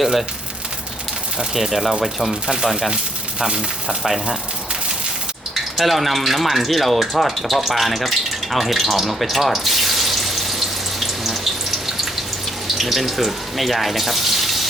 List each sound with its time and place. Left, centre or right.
0.0 s speech: centre
1.4 s speech: centre
3.4 s speech: centre
4.0 s speech: centre
5.7 s a sound: centre
12.7 s speech: centre